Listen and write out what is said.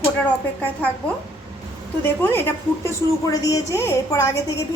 ফোটার অপেক্ষায় থাকবো। তো দেখুন এটা ফুটতে শুরু করে দিয়েছে। এরপর আগে থেকে